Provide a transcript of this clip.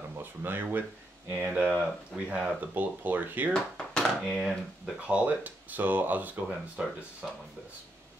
I'm most familiar with. And we have the bullet puller here and the collet. So I'll just go ahead and start disassembling this.